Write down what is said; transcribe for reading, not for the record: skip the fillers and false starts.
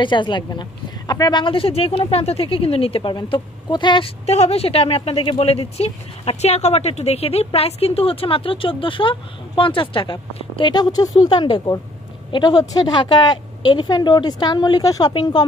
Charge লাগবে না। আপনারা বাংলাদেশের যে কোনো প্রান্ত থেকে কিন্তু নিতে পারবেন। তো কোথায় আসতে হবে সেটা আমি আপনাদেরকে বলে দিচ্ছি। আর চেয়ার কভারটা একটু দেখিয়ে দিই। প্রাইস কিন্তু হচ্ছে মাত্র 1450 টাকা। তো এটা হচ্ছে সুলতান ডেকোর, এটা হচ্ছে Dhaka Elephant Road Eastern Mallika shopping.